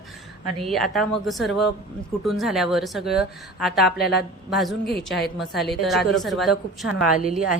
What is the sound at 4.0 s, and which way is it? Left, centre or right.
Speech, left.